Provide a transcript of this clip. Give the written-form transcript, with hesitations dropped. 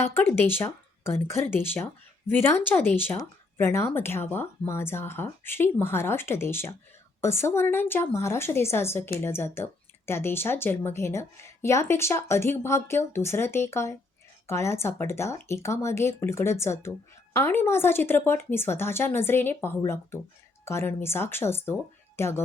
ताकड देशा, कणखर देशा, वीरांच्या देशा, प्रणाम घ्यावा माझा हा श्री महाराष्ट्र देशा. असं वर्णन ज्या महाराष्ट्र देशाचं केलं जातं, त्या देशात जन्म घेणं यापेक्षा अधिक भाग्य दुसरं ते काय? काळाचा पडदा एकामागे एक उलगडत जातो आणि माझा चित्रपट मी स्वतःच्या नजरेने पाहू लागतो, कारण मी साक्ष असतो त्या.